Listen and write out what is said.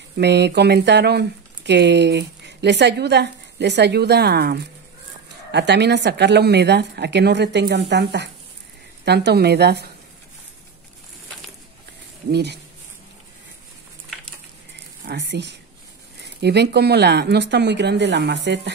Me comentaron que les ayuda a también a sacar la humedad, a que no retengan tanta humedad. Miren, así. Y ven cómo no está muy grande la maceta.